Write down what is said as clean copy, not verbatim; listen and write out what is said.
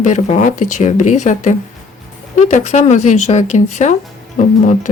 Обірвати чи обрізати. І так само з іншого кінця обмотую.